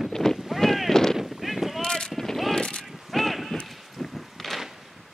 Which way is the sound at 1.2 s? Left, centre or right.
Centre.